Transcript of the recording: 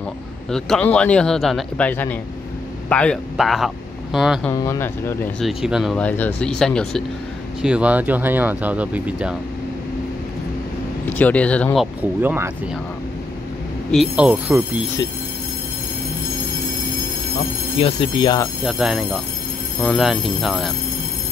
我是钢管列车长的113年8月8号，东方红光站16:47的白车是1394，7月8号就汉样操作 PP 这样，就列车通过普悠玛这样啊，124B 4，好，124B 要在那个东站停靠的。